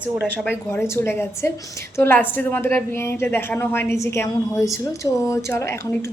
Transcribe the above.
ওরা সবাই ঘরে চলে গেছে। তো লাস্টে তোমাদের আর বিরিয়ানিটা দেখানো হয়নি যে কেমন হয়েছিল। তো চলো এখন একটু।